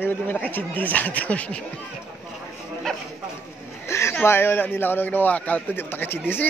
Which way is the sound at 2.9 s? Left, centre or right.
Centre.